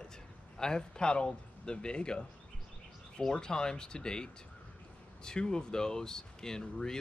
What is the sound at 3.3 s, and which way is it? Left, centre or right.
Speech, centre.